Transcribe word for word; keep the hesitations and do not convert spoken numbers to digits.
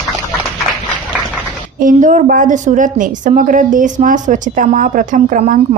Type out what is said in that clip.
ઇન્દોર બાદ સુરતને સમગ્ર દેશમાં સ્વચ્છતામાં પ્રથમ ક્રમાંક.